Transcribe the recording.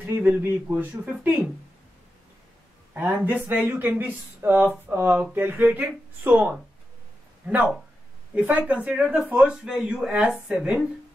3 will be equals to 15, and this value can be calculated so on. Now if I consider the first value as 7,